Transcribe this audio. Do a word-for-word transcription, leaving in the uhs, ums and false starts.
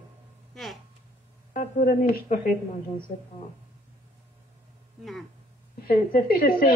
إيه. ثورة مي مشطوحيت ما je ne sais pas. نعم.